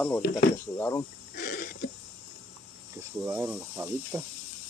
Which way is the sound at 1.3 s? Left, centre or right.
Left.